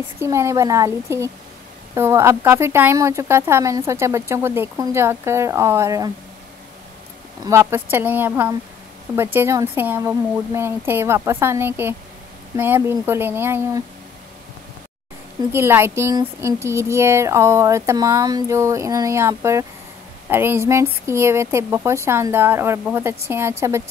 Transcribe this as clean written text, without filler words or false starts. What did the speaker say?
इसकी मैंने बना ली थी। तो अब काफ़ी टाइम हो चुका था, मैंने सोचा बच्चों को देखूं जाकर और वापस चलें अब हम। तो बच्चे जो उनसे हैं वो मूड में नहीं थे वापस आने के। मैं अभी इनको लेने आई हूँ। इनकी लाइटिंग्स, इंटीरियर और तमाम जो इन्होंने यहाँ पर अरेंजमेंट्स किए हुए थे बहुत शानदार और बहुत अच्छे हैं। अच्छा बच्चे।